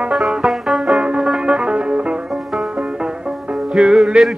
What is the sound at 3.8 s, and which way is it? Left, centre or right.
Music, centre.